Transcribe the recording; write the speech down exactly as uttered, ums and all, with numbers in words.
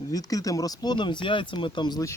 Відкритим розплодом, з яйцями, там, з.